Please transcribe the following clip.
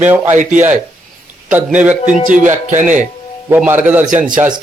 ITI तज्ज्ञ व्यक्तींची व्याख्याने व मार्गदर्शन. शासकीय.